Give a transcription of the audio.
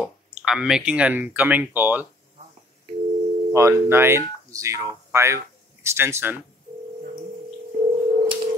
I'm making an incoming call on 905 extension.